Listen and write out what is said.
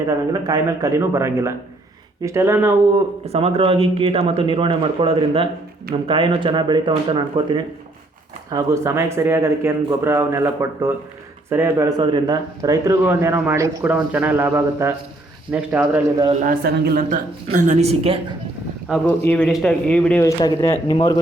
ಇದಾಗಂಗಿಲ್ಲ, ಕಾಯಿ ಮೇಲೆ ಕಲಿನೂ ಬರೋಂಗಿಲ್ಲ. ಇಷ್ಟೆಲ್ಲ ನಾವು ಸಮಗ್ರವಾಗಿ ಕೀಟ ಮತ್ತು ನಿರ್ವಹಣೆ ಮಾಡ್ಕೊಳ್ಳೋದ್ರಿಂದ ನಮ್ಮ ಕಾಯಿನೂ ಚೆನ್ನಾಗಿ ಬೆಳೀತಾವಂತ ನಾನು ಅನ್ಕೋತೀನಿ. ಹಾಗೂ ಸಮಯಕ್ಕೆ ಸರಿಯಾಗಿ ಅದಕ್ಕೇನು ಗೊಬ್ಬರ ಅವನ್ನೆಲ್ಲ ಕೊಟ್ಟು ಸರಿಯಾಗಿ ಬೆಳೆಸೋದ್ರಿಂದ ರೈತರಿಗೂ ಒಂದೇನೋ ಮಾಡಿದ್ದು ಕೂಡ ಒಂದು ಚೆನ್ನಾಗಿ ಲಾಭ ಆಗುತ್ತೆ. ನೆಕ್ಸ್ಟ್ ಯಾವುದ್ರಲ್ಲಿ ಲಾಸ್ ಆಗಂಗಿಲ್ಲ ಅಂತ ನನ್ನ ಅನಿಸಿಕೆ. ಹಾಗೂ ಈ ವಿಡಿಯೋ ಇಷ್ಟ ಆಗಿದ್ದರೆ ನಿಮ್ಮವ್ರಿಗೂ.